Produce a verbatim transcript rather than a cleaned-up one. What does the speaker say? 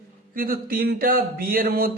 কিন্তু তিনটা বি এর মধ্যে।